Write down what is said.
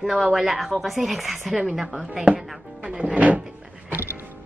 Nawawala ako kasi nagsasalamin ako. Teka lang. Ano lalapit para.